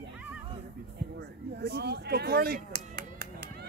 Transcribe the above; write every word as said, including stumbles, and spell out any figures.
Go, Carly.